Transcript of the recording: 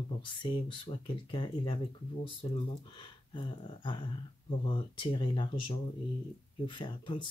Rembourser, ou soit quelqu'un il est avec vous seulement pour tirer l'argent et faire attention.